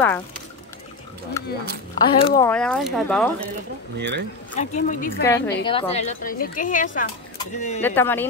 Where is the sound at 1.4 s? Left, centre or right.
Centre.